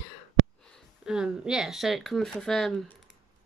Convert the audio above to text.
Yeah, so it comes with